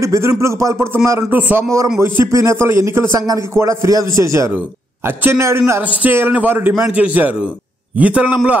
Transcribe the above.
బెదిరింపులకు పాల్పడుతున్నారంటూ సోమవారం వైసీపీ నేతలు ఎన్నికల సంఘానికి కూడా ఫిర్యాదు చేశారు. అచ్చెన్నాయుడిని అరెస్ట్ చేయాలని వారు డిమాండ్ చేశారు. ఈ తరుణంలో